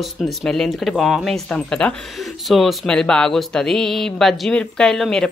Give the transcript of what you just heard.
వస్తుంది స్మెల్, ఎందుకంటే వామ్ వేస్తాం కదా, సో స్మెల్ బాగా వస్తుంది. ఈ బజ్జీ మిరపకాయల్లో.